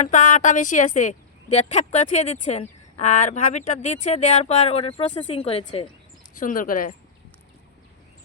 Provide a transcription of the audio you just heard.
তা আটা বেশি আছে, দিয়ে থ্যাপ করে থুয়ে দিচ্ছেন, আর ভাবিরটা দিচ্ছে, দেওয়ার পর ওটার প্রসেসিং করেছে সুন্দর করে।